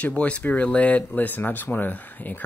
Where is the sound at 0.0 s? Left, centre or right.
Centre.